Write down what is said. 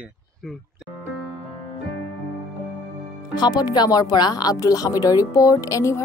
সাপতগ্ৰামৰ পৰা Abdul হামিদৰ report, any.